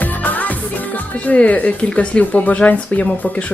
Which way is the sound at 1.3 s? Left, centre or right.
Left.